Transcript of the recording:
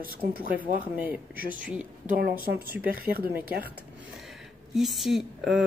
Ce qu'on pourrait voir, mais je suis dans l'ensemble super fière de mes cartes. Ici,